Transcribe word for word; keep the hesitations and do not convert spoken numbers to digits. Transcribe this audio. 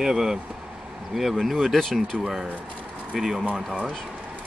We have a we have a new addition to our video montage.